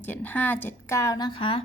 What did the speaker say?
75 79 นะคะ